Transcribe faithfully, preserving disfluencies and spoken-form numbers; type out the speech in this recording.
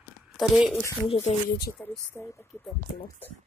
Tady už můžete vidět, že tady stojí taky ten plot.